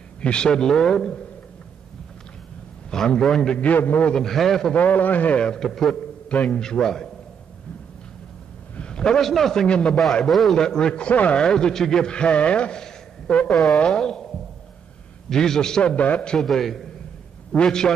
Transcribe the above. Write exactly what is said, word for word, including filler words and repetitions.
He said, Lord, I'm going to give more than half of all I have to put things right. Now, there's nothing in the Bible that requires that you give half or all. Jesus said that to the rich young